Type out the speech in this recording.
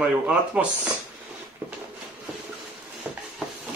Imaju Atmos.